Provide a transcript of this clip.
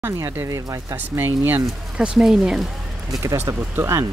Tasmania Devil vai Tasmanian? Tasmanian. Eli tästä puuttuu N.